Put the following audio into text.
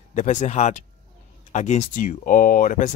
the person had against you, or the person.